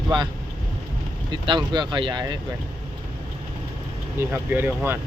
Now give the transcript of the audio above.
ว่า ติดตั้งเพื่อขยายไป นี่ครับ เดี๋ยวฮอด